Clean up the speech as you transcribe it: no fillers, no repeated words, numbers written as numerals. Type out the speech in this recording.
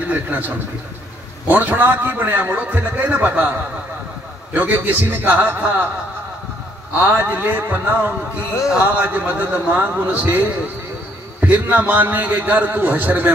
रखना सुन के। हुण सुना की बनया मुड़ उत्थे लगा ही ना पता, क्योंकि किसी ने कहा था आज ले पनाह उनकी, आज मदद मांग उनसे, फिर ना मानेंगे गर तू हशर में।